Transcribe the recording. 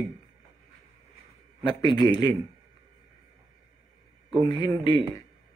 Na pigilin. Kung hindi.